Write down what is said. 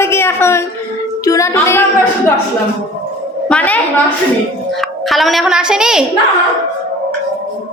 কি এখন টুনা টুনি আমরা শুধু আসলাম। মানে আসেনি। খালামণি এখন আসেনি? না।